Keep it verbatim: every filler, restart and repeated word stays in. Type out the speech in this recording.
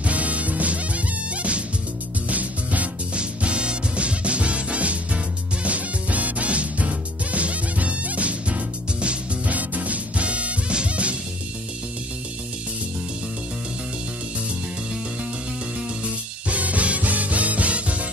(no speech)